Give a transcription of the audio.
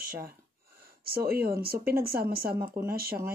Siya. So, ayun. So, pinagsama-sama ko na siya ngayon.